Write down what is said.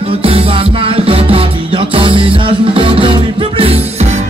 Quand tout va mal dans ta vie, dans ton ménage ou dans ton lit public.